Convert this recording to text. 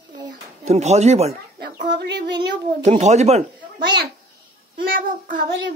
तुम फौजी बन। मैं खबरी भी नहीं। तुम फौजी बन। भैया मैं वो खबरी।